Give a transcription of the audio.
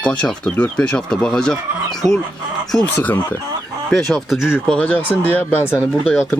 Kaç hafta? 4-5 hafta bakacak. Full full sıkıntı. 5 hafta cücük bakacaksın diye ben seni burada yatırmak.